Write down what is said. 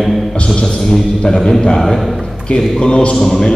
associazioni di tutela ambientale che riconoscono nella